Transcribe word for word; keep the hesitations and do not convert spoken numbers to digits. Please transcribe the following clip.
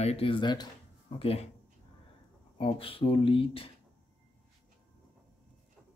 Right is that, okay, obsolete.